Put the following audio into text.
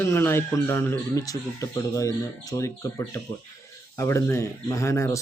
ങ്ങളായിക്കൊണ്ടാണ് ഒരുമിച്ച് കൂട്ടപ്പെടുക എന്ന് ചോദിക്കപ്പെട്ടപ്പോൾ അവിടുന്ന് മഹാനായ.